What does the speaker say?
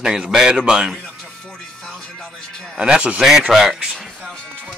Thing is bad to bone. And that's a Xantrex.